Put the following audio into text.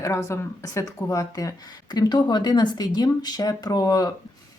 Разом святкувати. Крім того, 11-й дім ще про.